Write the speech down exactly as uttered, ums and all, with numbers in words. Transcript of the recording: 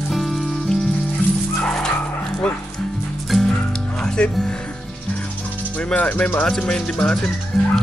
Oh, maasim. May, ma may maasim, may hindi maasim.